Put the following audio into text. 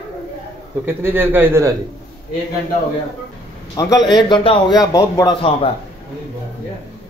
तो कितनी देर का इधर है जी? 1 घंटा हो गया। अंकल, 1 घंटा हो गया, बहुत बड़ा सांप है।